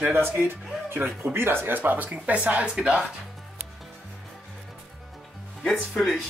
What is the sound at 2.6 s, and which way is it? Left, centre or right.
Speech, centre.